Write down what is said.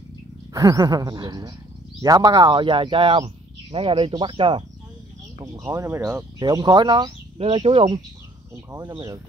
Dám bắt rồi giờ chơi không? Lấy ra đi tôi bắt cho. Không khói nó mới được. Thì ông khói nó, lấy lá chuối ông. Không khói nó mới được.